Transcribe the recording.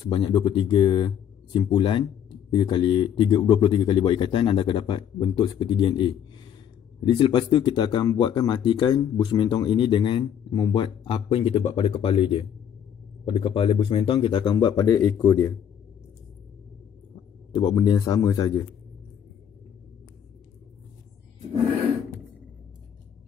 Sebanyak 23 simpulan, 23 kali buat ikatan, anda akan dapat bentuk seperti DNA. Jadi selepas tu kita akan matikan Bushman Tong ini dengan membuat apa yang kita buat pada kepala dia. Pada kepala Bushman Tong kita akan buat pada ekor dia. Kita buat benda yang sama saja.